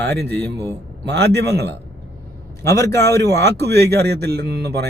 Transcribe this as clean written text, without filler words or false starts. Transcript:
കാര്യം ചെയ്യുമ്പോൾ മാധ്യമങ്ങളാണ്, അവർക്ക് ആ ഒരു വാക്ക് ഉപയോഗിക്കാൻ അറിയത്തില്ലെന്ന്.